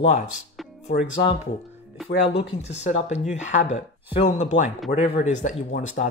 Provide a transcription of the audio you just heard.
lives. For example, if we are looking to set up a new habit, fill in the blank, whatever it is that you want to start